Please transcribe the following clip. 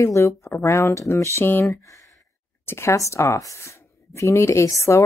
Loop around the machine to cast off. If you need a slower